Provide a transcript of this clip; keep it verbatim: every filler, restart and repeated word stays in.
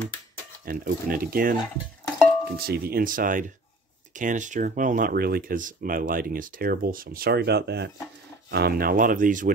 And open it again. You can see the inside, the canister. Well, not really, because my lighting is terrible, so I'm sorry about that. Um, now, a lot of these would